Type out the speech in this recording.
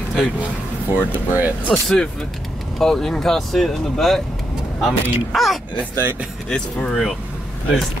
Table for Debrett's. Let's see if it, oh, you can kind of see it in the back. I mean, this thing, it's for real. Dude.